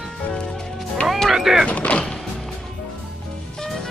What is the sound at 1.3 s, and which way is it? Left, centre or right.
Speech, centre.